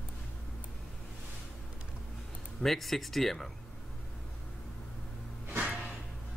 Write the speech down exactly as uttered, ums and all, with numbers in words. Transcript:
Make sixty millimeters.